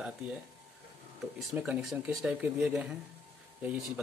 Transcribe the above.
आती है। तो इसमें कनेक्शन किस टाइप के दिए गए हैं या ये चीज़।